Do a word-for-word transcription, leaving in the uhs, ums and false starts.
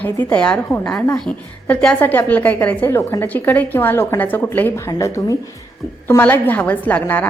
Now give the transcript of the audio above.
ती तयार होणार नाही. तर त्यासाठी आपल्याला काय करायचं आहे, लोखंडाची कढई किंवा लोखंडाचं कुठलंही भांडं तुम्ही तुम्हाला घ्यावंच लागणार.